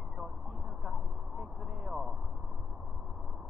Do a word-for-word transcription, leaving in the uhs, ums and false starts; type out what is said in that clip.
と静かにしてくれよ。